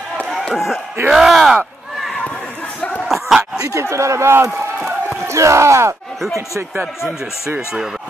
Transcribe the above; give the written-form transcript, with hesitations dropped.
Yeah! He kicks it out of bounds. Yeah! Who can take that ginger seriously over?